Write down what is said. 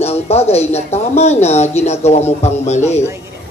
Ang bagay na tama na, ginagawa mo pang mali.